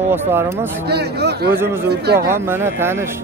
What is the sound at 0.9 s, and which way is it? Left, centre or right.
Speech, right.